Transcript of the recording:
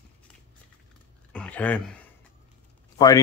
Okay. Fighting.